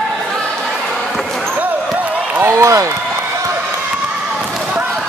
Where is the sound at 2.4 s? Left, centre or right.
Right.